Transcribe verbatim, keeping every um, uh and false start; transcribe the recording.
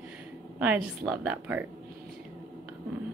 I just love that part. Um,